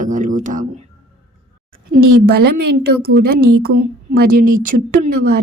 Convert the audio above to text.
గలుగుతావు. నీ బలం ఏంటో కూడా నీకు మరియు నీ చుట్టూ ఉన్న వారికి.